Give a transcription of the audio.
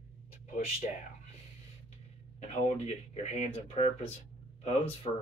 To push down. And hold your hands in prayer pose for